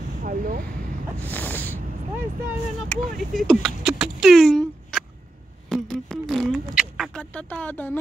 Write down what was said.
Alo? Stai, stai, înapoi!